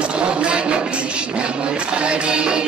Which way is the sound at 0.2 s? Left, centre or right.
Right.